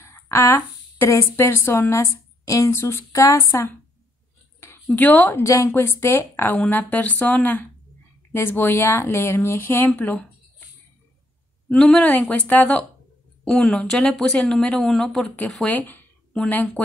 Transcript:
A tres personas en sus casas. Yo ya encuesté a una persona. Les voy a leer mi ejemplo. Número de encuestado 1. Yo le puse el número 1 porque fue una encuesta.